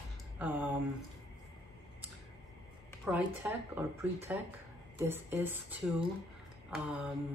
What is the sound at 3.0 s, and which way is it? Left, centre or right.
Speech, centre.